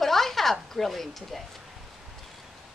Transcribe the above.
What I have grilling today.